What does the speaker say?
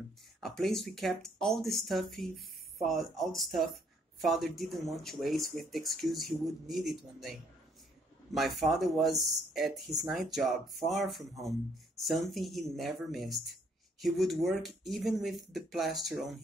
A place we kept all the stuff Father didn't want to waste with the excuse he would need it one day. My father was at his night job, far from home, something he never missed. He would work even with the plaster on.